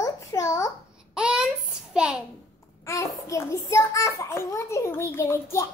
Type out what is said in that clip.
Troll and Sven. It's gonna be so awesome. I wonder who we're gonna get.